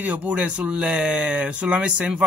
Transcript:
Pure sulla messa in